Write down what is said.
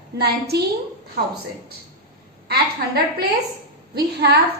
19,000. At 100 place we have